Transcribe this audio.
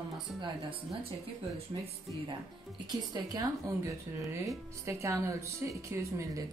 Qaydasını çəkib bölüşmək istəyirəm. 2 stəkan un götürürük. Stəkanın ölçüsü 200 ml-dir.